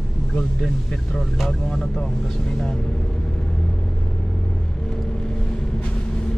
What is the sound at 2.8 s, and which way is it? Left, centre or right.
Vehicle, left.